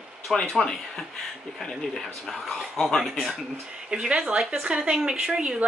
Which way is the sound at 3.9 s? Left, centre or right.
Right.